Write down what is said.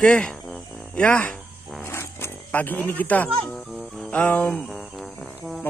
Oke, ya. Pagi ini kita.